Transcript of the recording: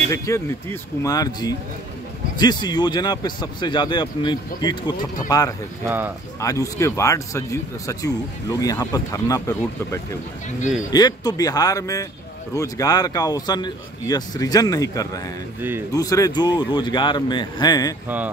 देखिए, नीतीश कुमार जी जिस योजना पे सबसे ज्यादा अपनी पीठ को थपथपा रहे थे, आज उसके वार्ड सचिव लोग यहाँ पर धरना पे रोड पे बैठे हुए हैं। एक तो बिहार में रोजगार का अवसर यह सृजन नहीं कर रहे हैं, दूसरे जो रोजगार में हैं।